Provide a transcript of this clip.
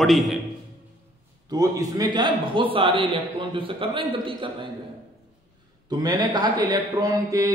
Body है, तो इसमें क्या है, बहुत सारे इलेक्ट्रॉन जो से कर रहे हैं, गति कर रहे हैं जो है। तो मैंने कहा कि इलेक्ट्रॉन के